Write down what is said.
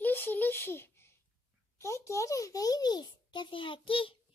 Lishi, Lishi. ¿Qué quieres, Davis? ¿Qué haces aquí?